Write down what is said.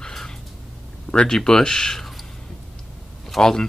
Reggie Bush, Alden.